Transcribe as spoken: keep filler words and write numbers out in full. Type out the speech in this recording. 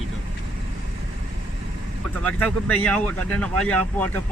Tu. Tak bagi tahu ke bank yang awak tak ada nak bayar apa ataupun.